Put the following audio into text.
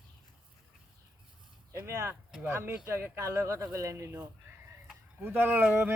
এ মিয়া, আমি একটু আগে কালো কথা কইলেন নিনো। কুদাল।